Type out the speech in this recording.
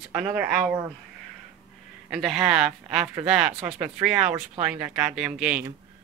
Another hour and a half after that, so I spent 3 hours playing that goddamn game.